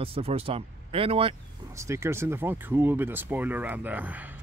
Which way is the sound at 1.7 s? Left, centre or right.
Centre.